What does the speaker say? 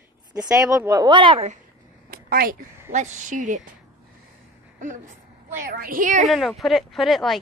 Disabled, whatever. Alright, let's shoot it. I'm gonna lay it right here. No, put it like.